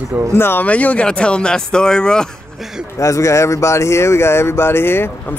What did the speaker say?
Ago. Nah, man, you ain't got to tell them that story, bro. Guys, we got everybody here. We got everybody here. I'm